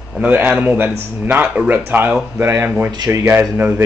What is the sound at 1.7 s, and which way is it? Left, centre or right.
A man's voice, right.